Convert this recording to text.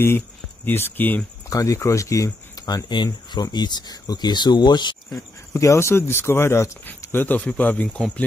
This game, Candy Crush game, and earn from it. Okay, so watch. Okay, I also discovered that a lot of people have been complaining.